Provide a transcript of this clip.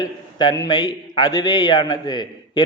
தன்மை அதுவேயானது.